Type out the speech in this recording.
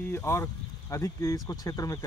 और अधिक इसको क्षेत्र में।